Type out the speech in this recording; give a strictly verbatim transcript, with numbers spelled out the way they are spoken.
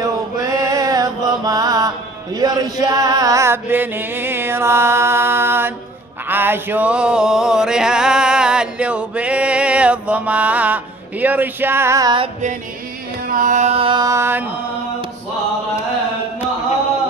وبالظما يرشى بنيران، عاشور هل وبالظما يرشى بنيران. صارت.